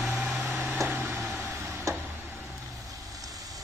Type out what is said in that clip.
(no speech)